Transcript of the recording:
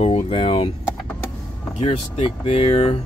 Roll down gear stick there.